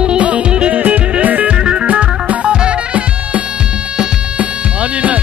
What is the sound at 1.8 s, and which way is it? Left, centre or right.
Music, right.